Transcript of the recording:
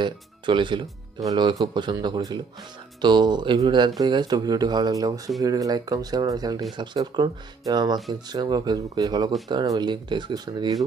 চলেছিল এবং লোকে খুব পছন্দ করেছিল। তো এই ভিডিওটা এতটাই গাইস। তো ভিডিওটি ভালো লাগলে অবশ্যই ভিডিওটিকে like, comment, share এবং চ্যানেলটিকে সাবস্ক্রাইব করুন এবং আমাকে ইনস্টাগ্রাম বা ফেসবুক পেজে ফলো করতে পারেন, আমি লিঙ্ক ডেসক্রিপশনে দিয়ে দেবো।